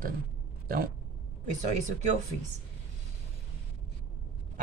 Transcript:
Então, foi só isso que eu fiz.